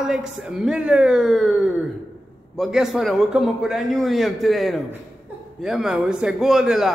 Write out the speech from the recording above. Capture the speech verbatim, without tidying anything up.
Alex Miller. But guess what? We come up with a new name today, you know. Yeah, man, we say Goldilocks.